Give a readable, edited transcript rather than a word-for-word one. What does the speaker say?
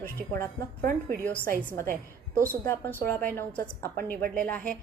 दृष्टिकोनातनं front video साईजमध्ये, तो सुद्धा आपण 16 बाय 9चाच आपण निवडलेला आहे.